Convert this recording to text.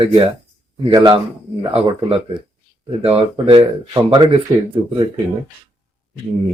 গিয়া গেলাম আগরতলাতে। তো যাওয়ার পরে সোমবারে গেছি দুপুরে ট্রেনে।